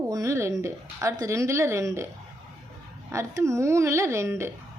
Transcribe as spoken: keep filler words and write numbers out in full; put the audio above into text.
ஒன்று ரெண்டு, அடுத்து ரெண்டில் ரெண்டு, அடுத்து மூணில் ரெண்டு.